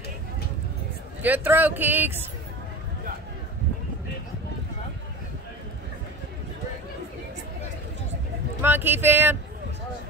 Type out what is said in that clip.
Good throw, Keeks. Come on, Key fan.